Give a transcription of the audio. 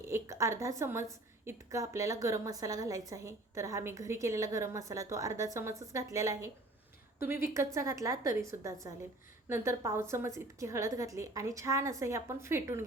एक अर्धा चमच इतका आपल्याला गरम मसाला घालायचा आहे. तर हा मी घरी केलेला गरम मसाला तो अर्धा चमचच घातलेला आहे. तुम्ही विकतचा घातला तरीसुद्धा चालेल. नंतर पाव चमच इतकी हळद घातली आणि छान असं हे आपण फेटून.